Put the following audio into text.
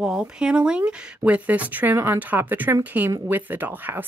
Wall paneling with this trim on top. The trim came with the dollhouse.